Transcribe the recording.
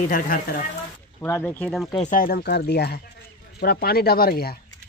इधर घर तरफ पूरा देखिए एकदम कैसा एकदम कर दिया है, पूरा पानी डबर गया।